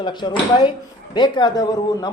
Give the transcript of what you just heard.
ಲಕ್ಷ ರೂಪಾಯಿ. ಬೇಕಾದವರು.